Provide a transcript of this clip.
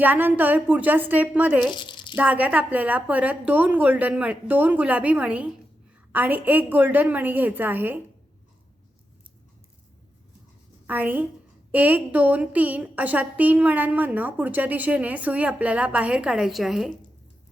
यानंतर पुढच्या स्टेपमध्ये धाग्यात आपल्याला परत दोन गुलाबी मणी आणि एक गोल्डन मणी घ्यायचा आहे आणि 1 2 3 अशा 3 मण्यांमधनं पुढच्या दिशेने सुई आपल्याला बाहेर काढायची आहे.